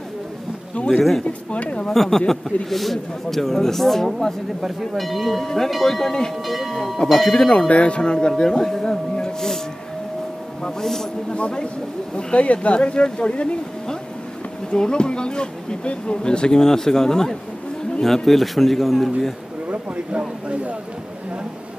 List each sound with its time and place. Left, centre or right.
1.2 s speech: left
1.9 s a man's voice: centre
4.6 s a man's voice: centre
7.3 s a man's voice: left; by 9.6 s centre
10.6 s a man's voice: centre
11.3 s speech: left
14.7 s a man's voice: left; by 19.3 s centre
19.7 s speech: right